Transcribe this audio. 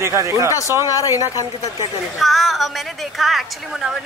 देखा। उनका सॉन्ग आ रहा है हिना खान के साथ, क्या कहना? हाँ, मैंने देखा। एक्चुअली मुनव्वर।